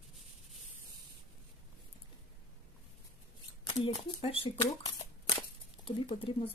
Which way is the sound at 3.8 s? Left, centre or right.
Left.